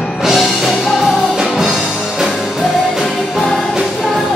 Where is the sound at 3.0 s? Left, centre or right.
Centre.